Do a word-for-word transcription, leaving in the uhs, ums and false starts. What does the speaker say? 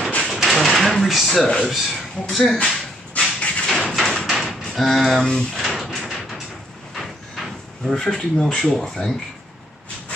So if memory serves, what was it? Um, they were fifty mil short, I think.